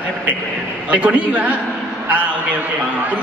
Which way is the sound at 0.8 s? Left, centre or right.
Right.